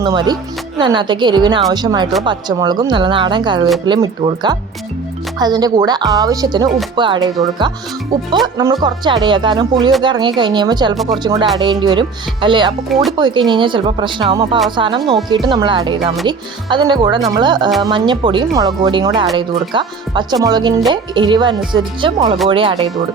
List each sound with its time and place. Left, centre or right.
0.0 s speech: centre
12.9 s speech: centre
13.1 s speech: centre